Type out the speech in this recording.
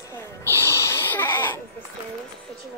Is the scariest situation.